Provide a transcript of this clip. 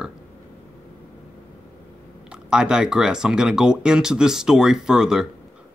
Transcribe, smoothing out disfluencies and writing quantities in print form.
I digress. I'm going to go into this story further.